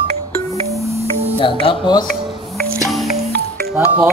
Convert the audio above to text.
Yan, tapos,